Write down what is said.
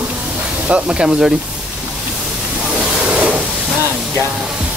Oh, my camera's dirty. My God.